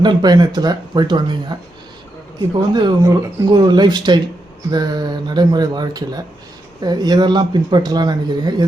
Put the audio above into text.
London பயணத்தில் போயிட்டு வந்தீங்க. இப்போ வந்து உங்கள் லைஃப் ஸ்டைல், இந்த நடைமுறை வாழ்க்கையில் எதெல்லாம் பின்பற்றலாம்னு நினைக்கிறீங்க?